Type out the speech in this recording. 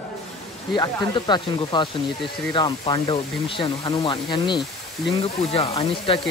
ही अत्यंत प्राचीन गुफा असून येथे श्रीराम, पांडव, भीमसेन, हनुमान यांनी लिंगपूजा अनिष्ठा केली.